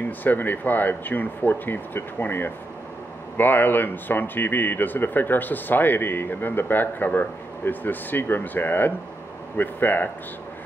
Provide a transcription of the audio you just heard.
1975, June 14th to 20th. Violence on TV, does it affect our society? And then the back cover is this Seagram's ad with facts.